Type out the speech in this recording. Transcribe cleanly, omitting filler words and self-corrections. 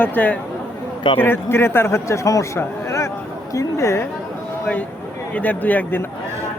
হচ্ছে কারণ। ক্রেতার হচ্ছে সমস্যা। এরা কিনবে ওই ঈদের দুই একদিন।